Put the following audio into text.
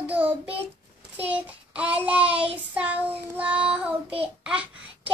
Bittin. Eleysallahu bi.